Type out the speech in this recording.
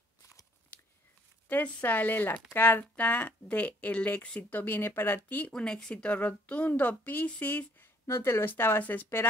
Te sale la carta de el éxito. Viene para ti un éxito rotundo, Piscis. No te lo estabas esperando.